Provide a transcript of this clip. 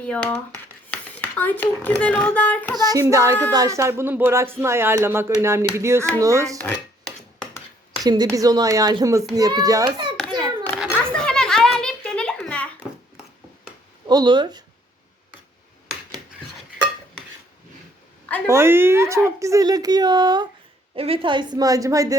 Ay çok güzel oldu arkadaşlar. Şimdi arkadaşlar bunun boraksını ayarlamak önemli biliyorsunuz. Aynen. Şimdi biz onu ayarlamasını yapacağız. Evet. Aslında hemen ayarlayıp gelelim mi? Olur. Anne Ay çok güzel akıyor. Evet Aysima'cığım hadi.